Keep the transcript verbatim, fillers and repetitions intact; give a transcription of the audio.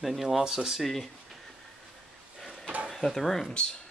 Then you'll also see that the rooms